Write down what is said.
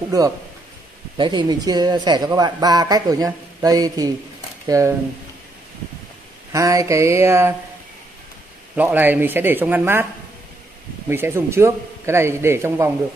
Cũng được. Đấy thì mình chia sẻ cho các bạn ba cách rồi nhá. Đây thì hai cái lọ này mình sẽ để trong ngăn mát, mình sẽ dùng trước. Cái này để trong vòng được.